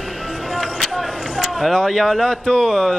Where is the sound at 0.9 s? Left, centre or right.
Centre.